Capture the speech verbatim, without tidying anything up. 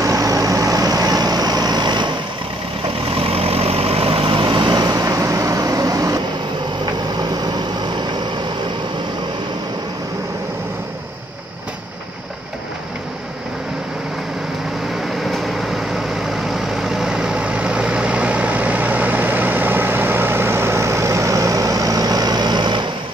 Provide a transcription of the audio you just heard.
(no speech)